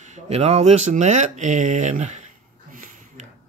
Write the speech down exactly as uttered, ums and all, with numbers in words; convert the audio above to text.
And all this and that, and